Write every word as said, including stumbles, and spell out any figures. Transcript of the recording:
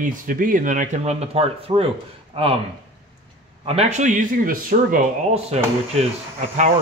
Needs to be, and then I can run the part through. Um, I'm actually using the servo also, which is a power.